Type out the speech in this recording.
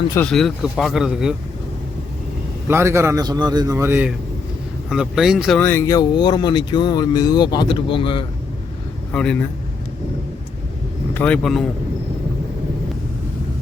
Chances இருக்குது பார்க்குறதுக்கு. லாரிக்கார அண்ணன் சொன்னார், இந்த மாதிரி அந்த பிளைன்ஸை வேணால் எங்கேயா ஓரமாக நிற்கும், ஒரு மெதுவாக பார்த்துட்டு போங்க அப்படின்னு. ட்ரை பண்ணுவோம்.